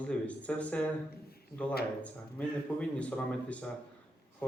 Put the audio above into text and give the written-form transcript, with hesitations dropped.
Це все долається. Ми не повинні соромитися.